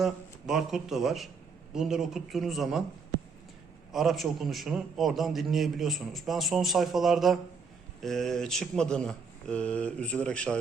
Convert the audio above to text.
Barkod da var. Bunları okuttuğunuz zaman Arapça okunuşunu oradan dinleyebiliyorsunuz. Ben son sayfalarda çıkmadığını üzülerek şahit.